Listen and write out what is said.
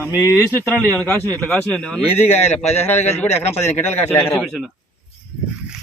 మీ వేసిన విత్తనాలు ఏమైనా కాసిన ఇట్లా కాసినాయండి ఏమన్నా? ఏది కాయలే. 10 ఎకరాలు కలిసి కూడా ఎకరం 15 క్వింటాలు కట్టలే ఎకరం. చూపించండి.